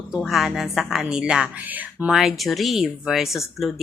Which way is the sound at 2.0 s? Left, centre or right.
Centre.